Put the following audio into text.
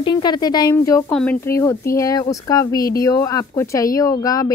Shooting करते time जो commentary होती है उसका वीडियो आपको चाहिए होगा।